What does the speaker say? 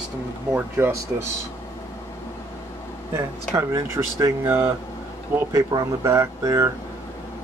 More justice. Yeah, it's kind of an interesting wallpaper on the back there.